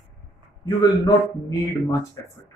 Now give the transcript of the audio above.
You will not need much effort.